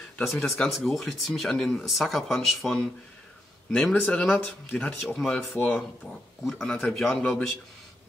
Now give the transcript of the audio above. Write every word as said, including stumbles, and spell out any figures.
Dass mich das Ganze geruchlich ziemlich an den Sucker Punch von Nameless erinnert. Den hatte ich auch mal vor boah, gut anderthalb Jahren, glaube ich.